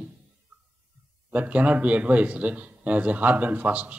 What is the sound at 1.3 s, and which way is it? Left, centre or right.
Speech, centre.